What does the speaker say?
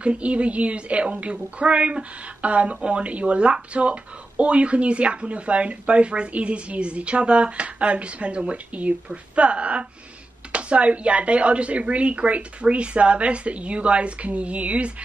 You can either use it on Google Chrome, on your laptop, or you can use the app on your phone. Both are as easy to use as each other, just depends on which you prefer. So yeah, they are just a really great free service that you guys can use.